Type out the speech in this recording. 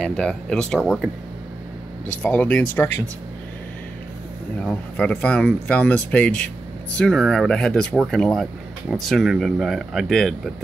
And it'll start working. Just follow the instructions. You know, if I'd have found this page sooner, I would have had this working a lot sooner than I did. But